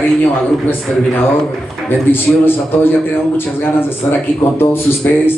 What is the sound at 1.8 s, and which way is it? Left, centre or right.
A man's voice, left.